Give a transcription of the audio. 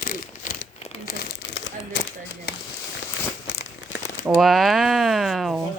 Princess Anderson yan. Wow.